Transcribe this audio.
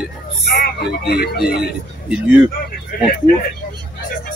Des lieux qu'on trouve.